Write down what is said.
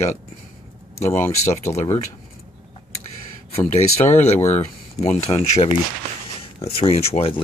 Got the wrong stuff delivered from Daystar. They were 1-ton Chevy, a 3-inch wide.